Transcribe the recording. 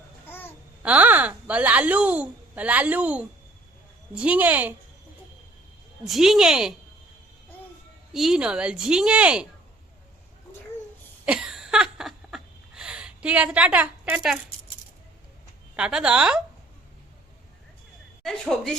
হ্যাঁ, বল আলু, বল আলু, ঝিঙে, ঝিঙে, ই নয়, বল ঝিঙে। ঠিক আছে, tata tata tata দাও। সবজি।